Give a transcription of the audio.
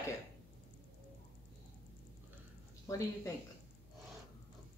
It. What do you think?